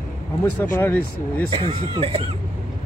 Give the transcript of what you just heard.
А мы собрались, есть конституция.